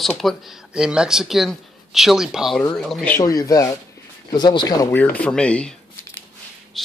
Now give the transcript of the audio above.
Also put a Mexican chili powder, and let me show you that, because that was kind of weird for me.